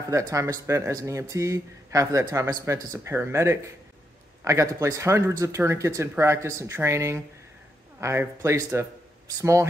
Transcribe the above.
Half of that time I spent as an EMT, half of that time I spent as a paramedic. I got to place hundreds of tourniquets in practice and training. I've placed a small